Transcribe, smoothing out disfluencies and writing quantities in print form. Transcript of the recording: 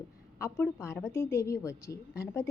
అప్పుడు పార్వతీదేవి వచ్చి గణపతి.